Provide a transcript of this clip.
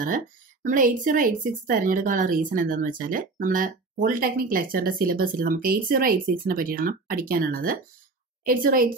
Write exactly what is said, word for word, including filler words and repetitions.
നമ്മൾ eight zero eight six തിരഞ്ഞെടുക്കാനുള്ള reason എന്താണെന്ന് വെച്ചാൽ, നമ്മളെ പോളിടെക്നിക് ലെക്ചറിന്റെ സിലബസിൽ നമുക്ക് eight zero eight സിക്സിനെ പറ്റിയാണ് പഠിക്കാനുള്ളത്. Eight zero eight.